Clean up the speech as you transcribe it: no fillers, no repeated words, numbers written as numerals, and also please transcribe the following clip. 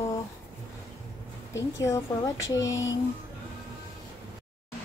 Thank you for watching.